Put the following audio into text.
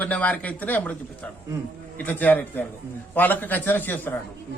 వారికి అయితేనే ఎమ్మడి చూపిస్తాడు. ఇట్లా చేయాలి, ఇట్లా చేయాలి. వాళ్ళకి ఖచ్చితంగా చేస్తున్నాడు.